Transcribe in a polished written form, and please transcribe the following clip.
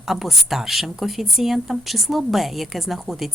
або старшим коефіцієнтом, число b, яке знаходиться